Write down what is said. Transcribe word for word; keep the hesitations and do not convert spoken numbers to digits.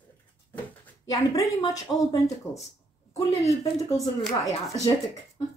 يعني pretty much all pentacles، كل ال pentacles الرائعة جاتك.